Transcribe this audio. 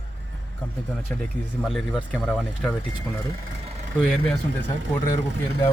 కంపెనీతో నచ్చిన డెక్ తీసి మళ్ళీ రివర్స్ కెమెరా అవన్నీ ఎక్స్ట్రా పెట్టించుకున్నారు. 2 ఎయిర్ బ్యాగ్స్ ఉంటాయి సార్. కో డ్రైవర్కి ఒక ఎయిర్ బ్యాగ్.